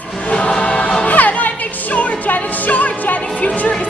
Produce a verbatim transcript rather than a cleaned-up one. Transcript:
And I think sure, Janet, sure, Janet, future is.